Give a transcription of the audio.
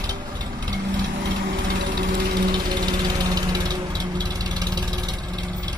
(no speech)